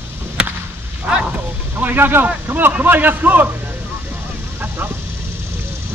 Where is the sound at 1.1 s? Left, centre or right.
Centre.